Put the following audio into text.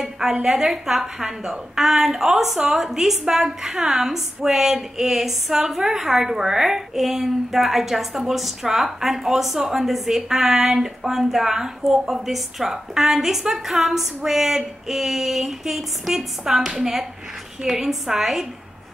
A leather top handle. And also, this bag comes with a silver hardware in the adjustable strap and also on the zip and on the hook of this strap. And this bag comes with a Kate Spade stamp in it here inside.